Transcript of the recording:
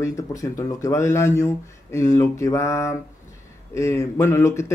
20% en lo que va del año, en lo que va, bueno, en lo que